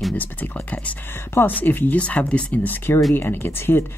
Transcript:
In this particular case. Plus, if you just have this in the security and it gets hit,